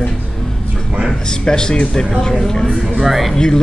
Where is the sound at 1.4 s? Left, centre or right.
Left.